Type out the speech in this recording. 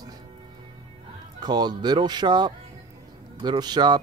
Called Little Shop. Little Shop.